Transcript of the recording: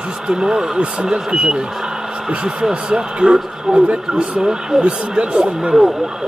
Justement au signal que j'avais. Et j'ai fait en sorte que, avec ou sans, le signal soit le même.